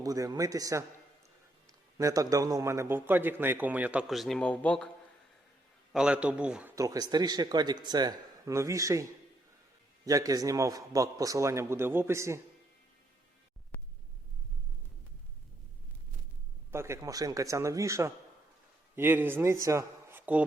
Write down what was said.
Буде митися. Не так давно у мене був кадік, на якому я також знімав бак. Але то був трохи старіший кадік, це новіший. Як я знімав бак, посилання буде в описі. Так як машинка ця новіша, є різниця в колбах.